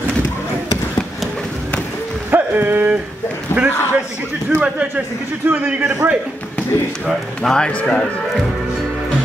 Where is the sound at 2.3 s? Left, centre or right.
Right.